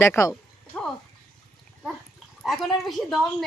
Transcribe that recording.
দেখাও। এখন আর বেশি দম নেই।